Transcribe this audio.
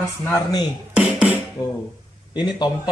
Senar nih. Tuh. Ini tom.